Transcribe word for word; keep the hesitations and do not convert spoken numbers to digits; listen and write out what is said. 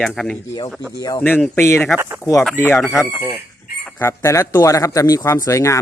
ยังครับนี่ ปีเดียวปีเดียว หนึ่งปีนะครับ ขวบเดียวนะครับ โคก ครับ แต่ละตัวนะครับจะมีความสวยงาม